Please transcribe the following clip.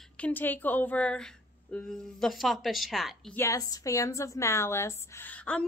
Can take over the foppish hat. Yes, fans of Malice. I'm